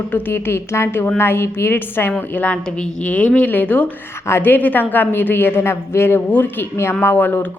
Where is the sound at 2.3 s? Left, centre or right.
Left.